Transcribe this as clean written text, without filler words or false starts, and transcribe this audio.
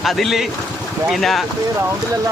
അതിൽ പിന്നെ.